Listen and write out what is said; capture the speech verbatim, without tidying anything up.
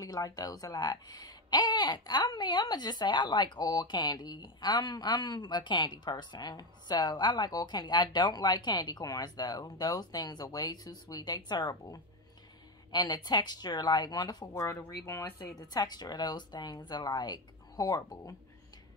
Like those a lot. And I mean, I'ma just say I like all candy. I'm I'm a candy person, so I like all candy. I don't like candy corns though. Those things are way too sweet. They terrible. And the texture, like Wonderful World of Reborn said, the texture of those things are like horrible.